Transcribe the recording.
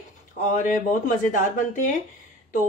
और बहुत मज़ेदार बनते हैं। तो।